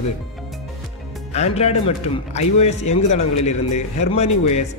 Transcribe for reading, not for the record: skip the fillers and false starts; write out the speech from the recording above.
Android மற்றும் iOS இயங்குதளங்களிலிருந்து harmony OS.